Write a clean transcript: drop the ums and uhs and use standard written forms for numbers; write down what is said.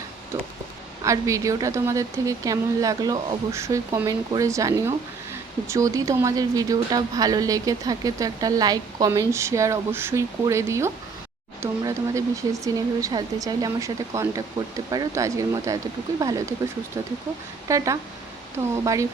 তো আর ভিডিওটা তোমাদের থেকে কেমন লাগলো অবশ্যই কমেন্ট করে জানিও। যদি তোমাদের ভিডিওটা ভালো লেগে থাকে তো একটা like, comment, share অবশ্যই করে দিও। তোমরা তোমাদের বিশেষ দিন এভাবে সাজতে চাইলে আমার সাথে কন্ট্যাক্ট করতে পারো। তো আজকের মতো এতটুকুই। ভালো থেকো, সুস্থ থেকো, টাটা। তো বাড়ি।